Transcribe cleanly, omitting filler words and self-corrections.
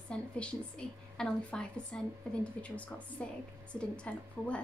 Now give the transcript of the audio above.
Efficiency, and only 5% of individuals got sick, so didn't turn up for work.